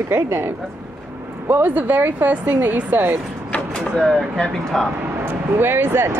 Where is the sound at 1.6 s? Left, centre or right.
Right.